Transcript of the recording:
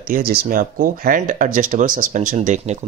है, जिसमें आपको hand adjustable suspension देखने को।